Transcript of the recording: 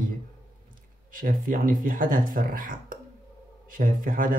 شايف يعني في حدا تفرحك، شايف في حدا.